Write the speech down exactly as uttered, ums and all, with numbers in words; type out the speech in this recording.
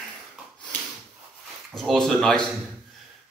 It's also nice.